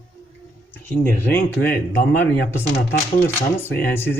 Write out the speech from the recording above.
Şimdi renk ve damar yapısına takılırsanız yani sizi